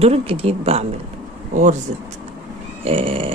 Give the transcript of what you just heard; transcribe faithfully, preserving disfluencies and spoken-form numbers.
الدور الجديد بعمل غرزة. آه.